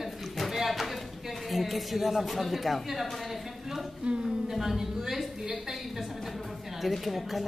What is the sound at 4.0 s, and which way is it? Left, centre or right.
Speech, right.